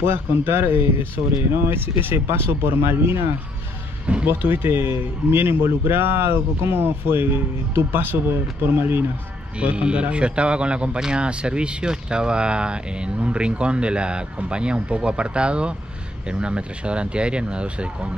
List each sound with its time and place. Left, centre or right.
0.5 s speech: right
4.3 s a man's voice: right
9.6 s speech: right